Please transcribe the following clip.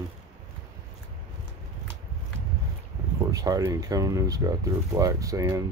Of course, Heidi and Kona's got their black sand.